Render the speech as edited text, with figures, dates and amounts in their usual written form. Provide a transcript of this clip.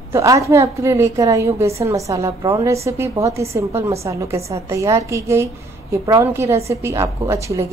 तो आज मैं आपके लिए लेकर आई हूँ बेसन मसाला प्रॉन रेसिपी। बहुत ही सिंपल मसालों के साथ तैयार की गई ये प्रॉन की रेसिपी आपको अच्छी लगी।